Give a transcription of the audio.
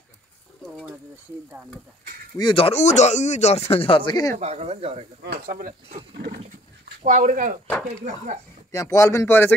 उयो झर्छ झर्छ के। त्यहाँ पाल पनि परेछ।